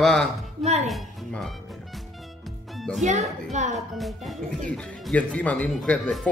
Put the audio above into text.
Va. Vale. Madre mía. Ya va a comenzar. Y encima mi mujer le